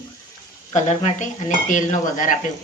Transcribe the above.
Colour માટે અને તેલનો વઘાર આપણે.